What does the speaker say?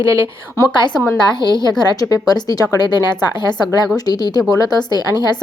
दिलेले, मग काय संबंध आहे ह्या घराचे पेपर्स तिच्याकडे देण्याचा? ह्या सगळ्या गोष्टी ती इथे बोलत असते आणि ह्या.